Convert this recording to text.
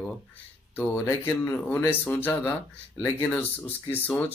वो। तो लेकिन उन्हें सोचा था, लेकिन उसकी सोच।